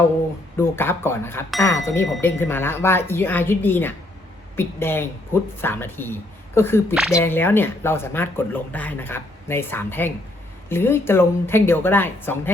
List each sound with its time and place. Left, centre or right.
0.5 s speech: centre